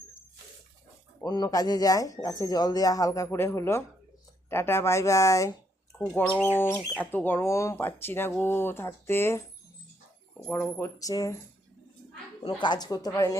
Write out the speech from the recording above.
অন্য কাজে যায়, গাছে জল দেওয়া হালকা করে হলো। Tata, bye bye. খুব গরম, এত গরম পাচ্ছি না গো থাকতে, গরম করছে, কোনো কাজ করতে পারিনি।